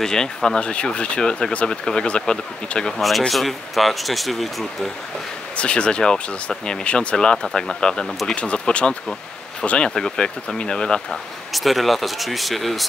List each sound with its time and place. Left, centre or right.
0.0 s speech: centre
3.0 s speech: centre
5.6 s speech: left
11.5 s speech: centre